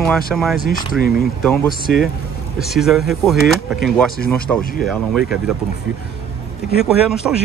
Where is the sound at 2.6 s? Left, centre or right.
Centre.